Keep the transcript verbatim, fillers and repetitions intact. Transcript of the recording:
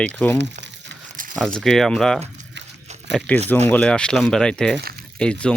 আলাইকুম। আজকে আমরা একটি জঙ্গলে আসলাম বেড়াইতে। এই।